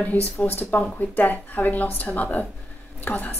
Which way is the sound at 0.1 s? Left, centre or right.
Left.